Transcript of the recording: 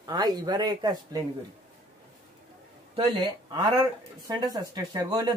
Añí ibáre ekka explain gorí. Tóile añárar sentence structure gán óilde.